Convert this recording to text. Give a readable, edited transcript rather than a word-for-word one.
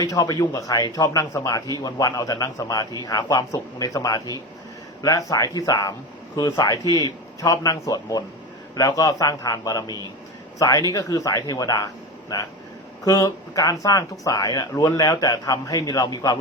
ไม่ชอบไปยุ่งกับใคร ชอบนั่งสมาธิวันๆเอาแต่นั่งสมาธิหาความสุขในสมาธิ และสายที่สามคือสายที่ชอบนั่งสวดมนต์แล้วก็สร้างทานบารมี สายนี้ก็คือสายเทวดานะ คือการสร้างทุกสายนะล้วนแล้วแต่ทำให้เรามีความ